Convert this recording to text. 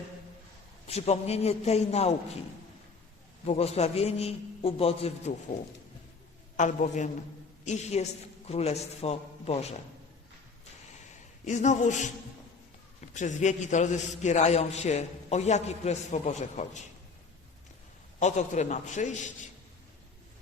Przypomnienie tej nauki. Błogosławieni ubodzy w duchu, albowiem ich jest Królestwo Boże. I znowuż przez wieki teolodzy spierają się, o jakie Królestwo Boże chodzi. O to, które ma przyjść,